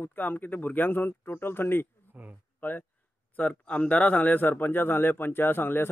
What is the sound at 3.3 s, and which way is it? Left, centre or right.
A man's voice, left.